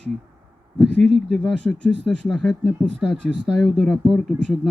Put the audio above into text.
W chwili, gdy wasze czyste, szlachetne postacie stają do raportu przed